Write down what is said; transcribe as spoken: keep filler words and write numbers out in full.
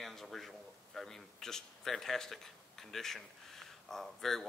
Original, I mean, just fantastic condition, uh, very well.